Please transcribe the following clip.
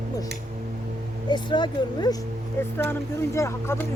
Esra görmüş. Esra Hanım görünce kadın.